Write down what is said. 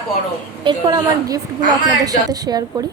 এরপর আমার গিফটগুলো আপনাদের সাথে শেয়ার করি।